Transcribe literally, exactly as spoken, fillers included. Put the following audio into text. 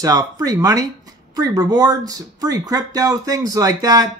Yourself free money, free rewards, free crypto, things like that.